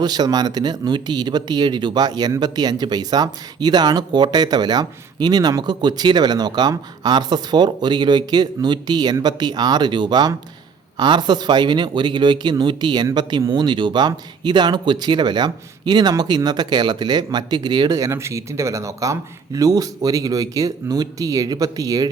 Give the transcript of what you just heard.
60%-ന് 127 രൂപ 85 പൈസ. ഇതാണ് കോട്ടയത്തെ വില. ഇനി നമുക്ക് കൊച്ചിയിലെ വില നോക്കാം. RSS 4 ഒരു കിലോയ്ക്ക് 186 രൂപ. RSS 5-ന് ഒരു കിലോയ്ക്ക് 183 രൂപ. ഇതാണ് കൊച്ചിയിലെ വില. ഇനി നമുക്ക് ഇന്നത്തെ കേരളത്തിലെ മറ്റ് ഗ്രേഡ് ഇനം ഷീറ്റിന്റെ വില നോക്കാം. ലൂസ് ഒരു കിലോയ്ക്ക് 177.